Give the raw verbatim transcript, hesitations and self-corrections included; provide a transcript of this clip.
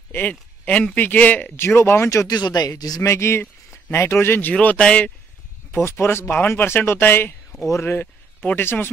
N P के zero बावन चौंतीस होता है, जिसमें कि नाइट्रोजन जीरो होता है, फॉस्फोरस बावन परसेंट होता है और पोटेशियम उसमें।